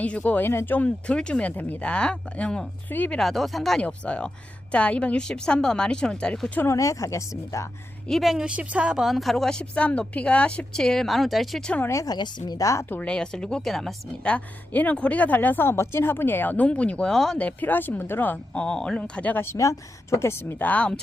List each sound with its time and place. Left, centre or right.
0.0 s a woman's voice: centre
3.2 s speech: centre
3.8 s a woman's voice: centre
6.7 s speech: left
8.2 s speech: centre
11.8 s speech: left
12.0 s a woman's voice: left
12.9 s a woman's voice: centre
14.3 s speech: centre
17.3 s speech: centre
19.5 s speech: left; by 21.0 s centre